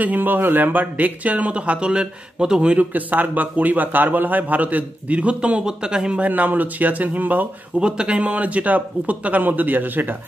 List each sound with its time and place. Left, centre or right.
0.0 s speech: right
2.9 s speech: right; by 6.2 s centre
6.2 s speech: right
7.8 s speech: right